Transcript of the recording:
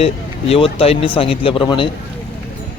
यवतताईंनी सांगितल्याप्रमाणे.